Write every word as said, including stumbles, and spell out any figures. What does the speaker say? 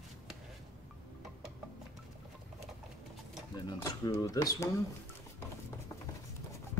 Then unscrew this one.